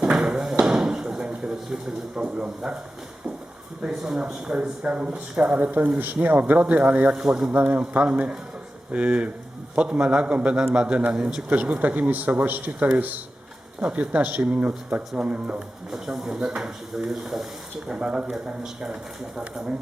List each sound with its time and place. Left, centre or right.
0.0 s a sound: centre
0.6 s chop: centre
3.8 s a man's voice: centre
7.2 s speech: centre
7.5 s a man's voice: right
13.8 s a man's voice: right
15.5 s a man's voice: centre